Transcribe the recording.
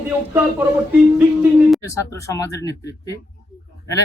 উদ্ধার পরবর্তী ভিকটিম ছাত্র সমাজের নেতৃত্বে।